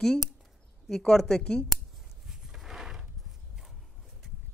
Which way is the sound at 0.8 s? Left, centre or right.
Centre.